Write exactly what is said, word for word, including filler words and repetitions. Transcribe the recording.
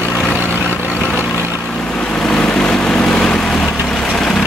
(no speech)